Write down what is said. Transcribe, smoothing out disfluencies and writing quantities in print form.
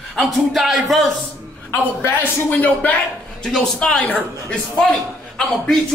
I'm too diverse. I will bash you in your back till your spine hurt. It's funny. I'ma beat you.